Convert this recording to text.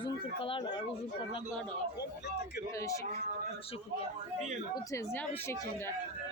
Uzun hırkalar da var, uzun kazaklar da var. Karışık bu şekilde. Bu tezgah bu şekilde.